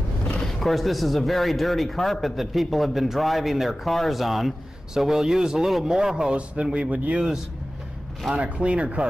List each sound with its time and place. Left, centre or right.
0.6 s a man's voice: centre; by 7.2 s right
8.4 s speech: right